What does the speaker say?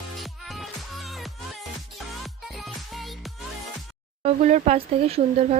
লঙ্কাগুলোর পাশ থেকে সুন্দরভাবে।